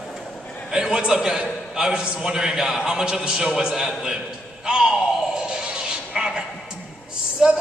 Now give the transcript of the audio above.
Hey, what's up, guys? I was just wondering how much of the show was ad-libbed. Oh, 7.